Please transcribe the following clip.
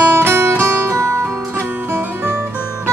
(no speech)